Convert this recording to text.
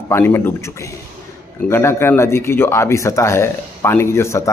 पानी में डूब चुके हैं। गंडक नदी की जो आबी सतह है, पानी की जो सतह।